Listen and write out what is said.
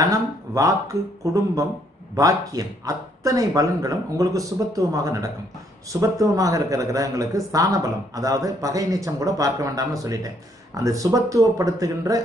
தனம், வாக்கு, குடும்பம், பாக்கியம் அத்தனை பலன்களும் உங்களுக்கு சுபத்துவமாக நடக்கும். சுபத்துவமாக இருக்கிற கிரகங்களுக்கு ஸ்தான பலம், அதாவது பகை நீச்சம் கூட பார்க்க வேண்டாம்னு சொல்லிட்டேன். அந்த சுபத்துவப்படுத்துகின்ற